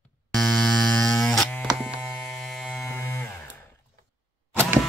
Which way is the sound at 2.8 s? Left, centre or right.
Left.